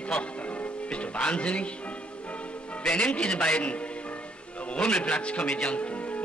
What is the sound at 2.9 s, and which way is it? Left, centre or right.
A man's voice, left.